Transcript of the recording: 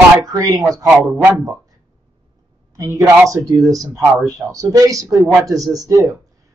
By creating what's called a runbook. And you could also do this in PowerShell. So basically, what does this do?